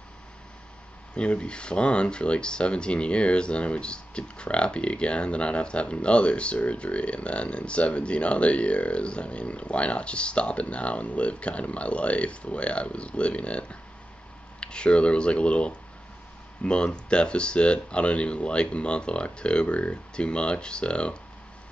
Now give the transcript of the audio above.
I mean, it would be fun for like 17 years, then it would just get crappy again. Then I'd have to have another surgery, and then in 17 other years, I mean, why not just stop it now and live kind of my life the way I was living it? Sure, there was like a little month deficit. I don't even like the month of October too much, so.